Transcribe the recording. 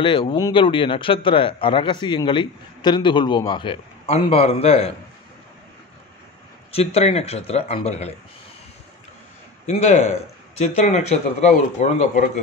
உங்களுடைய நட்சத்திர ரகசியங்களை தெரிந்து கொள்வோமாக. அன்பார்ந்த சித்திரை நட்சத்திர அன்பர்களே, இந்த சித்திரை நட்சத்திரத்தில் ஒரு குழந்தை பிறக்குது.